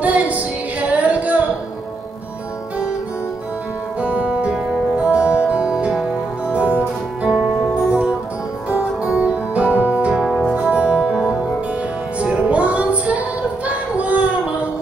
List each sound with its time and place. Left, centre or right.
0.0 s female singing: centre
4.0 s music: centre
10.2 s music: centre
10.5 s music: centre
13.7 s a sound: centre